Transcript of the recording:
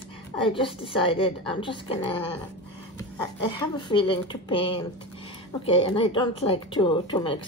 I just decided I'm just gonna, I have a feeling to paint. Okay, and I don't like to mix.